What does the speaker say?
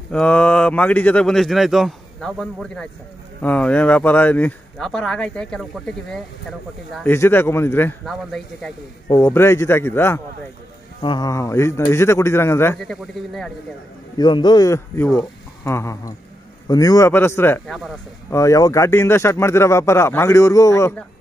ಮಾಗಡಿ ಜೊತೆಗೆ ಬಂದು ಎಷ್ಟು ದಿನ ಆಯಿತು? ನಾವು ಬಂದು 3 ದಿನ ಆಯ್ತು ಸರ್. ಹಾಂ, ಏನು ವ್ಯಾಪಾರ? ವ್ಯಾಪಾರ ಆಗೈತೆ, ಕೆಲವು ಕೊಟ್ಟಿದ್ದೀವಿ, ಕೆಲವು ಕೊಟ್ಟಿಲ್ಲ. ಎಷ್ಟು ಜೊತೆ ಹಾಕೊಂಡ್ಬಂದಿದ್ರಿ? ನಾವೊಂದು 5 ಜೊತೆ ಹಾಕಿದ್ದೀವಿ. ಓ, ಒಬ್ಬರೇ 5 ಜೊತೆ ಹಾಕಿದ್ರಾ? ಒಬ್ಬರೇ 5 ಜೊತೆ. ಹಾಂ ಹಾಂ ಹಾಂ. ಎಷ್ಟು ಜೊತೆ ಕೊಟ್ಟಿದ್ದೀರಾ ಹಂಗಂದ್ರೆ? ಜೊತೆ ಕೊಟ್ಟಿದ್ದೀವಿ, ಇನ್ನೂ 2 ಜೊತೆ. ಇದೊಂದು ಇವು. ಹಾಂ ಹಾಂ ಹಾಂ. ನೀವು ವ್ಯಾಪಾರಸ್ಥರೇ? ವ್ಯಾಪಾರಸ್ಥರು. ಯಾವಾಗ ಘಾಟಿಯಿಂದ ಸ್ಟಾರ್ಟ್ ಮಾಡ್ತೀರಾ ವ್ಯಾಪಾರ? ಮಾಗಡಿವರೆಗೂ?